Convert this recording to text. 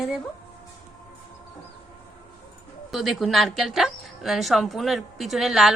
দেব। তো দেখুন নারকেলটা মানে সম্পূর্ণ পিছনে লাল।